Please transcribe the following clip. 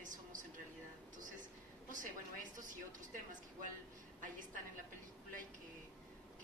Somos en realidad. Entonces, no sé, bueno, estos y otros temas que igual ahí están en la película y que